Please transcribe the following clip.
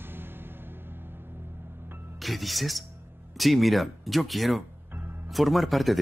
¿Qué dices? Sí, mira, yo quiero formar parte de